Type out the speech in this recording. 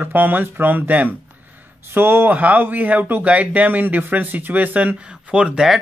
Performance from them. So how we have to guide them in different situation? For that.